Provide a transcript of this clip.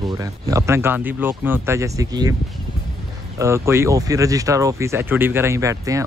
हो रहा है। अपना गांधी ब्लॉक में होता है, जैसे कि कोई office, registrar office, HOD वगैरह ही बैठते हैं।